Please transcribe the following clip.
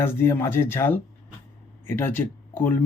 দিয়ে মাছের ঝাল, এটা হচ্ছে কলমি।